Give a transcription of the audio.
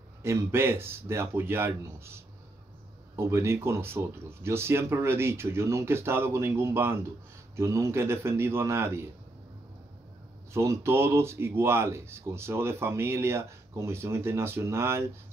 En vez de apoyarnos o venir con nosotros. Yo siempre lo he dicho, yo nunca he estado con ningún bando, yo nunca he defendido a nadie. Son todos iguales. Consejo de Familia, Comisión Internacional.